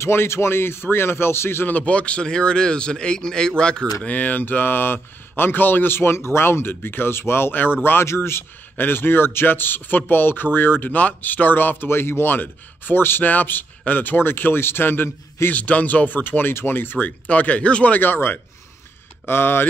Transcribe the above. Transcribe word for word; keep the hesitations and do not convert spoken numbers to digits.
twenty twenty-three N F L season in the books, and here it is, an eight and eight record. And uh, I'm calling this one grounded because, well, Aaron Rodgers and his New York Jets football career did not start off the way he wanted. Four snaps and a torn Achilles tendon. He's donezo for twenty twenty-three. Okay, here's what I got right. Uh, I